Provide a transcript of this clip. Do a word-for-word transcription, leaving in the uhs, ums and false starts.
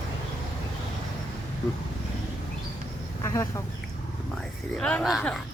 আখড়া খাও। মাইসি রে বাবা।